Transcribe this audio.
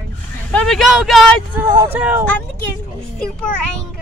Here we go, guys, to the hotel. I'm getting super angry.